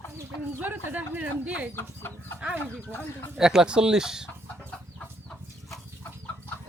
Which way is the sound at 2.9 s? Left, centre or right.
Left.